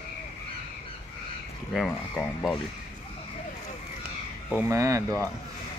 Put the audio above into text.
ဒီဘက်မှာအကောင်ပေါက်လေးပုံမှန်ကတော့။